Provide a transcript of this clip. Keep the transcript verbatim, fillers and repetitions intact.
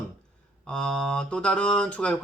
어, 또 다른 추가 효과.